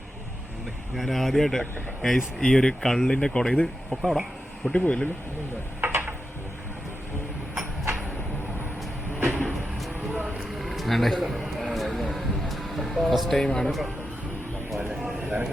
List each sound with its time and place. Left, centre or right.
0.9 s speech: centre
4.0 s speech: centre
4.7 s speech: left
5.8 s a sound: right
9.2 s vehicle: right
10.3 s a sound: centre
12.1 s music: centre
13.4 s speech: centre
14.8 s a sound: right